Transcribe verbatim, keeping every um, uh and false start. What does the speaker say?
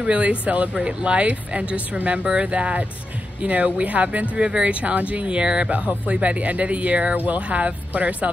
Really celebrate life and just remember that, you know, we have been through a very challenging year, but hopefully by the end of the year, we'll have put ourselves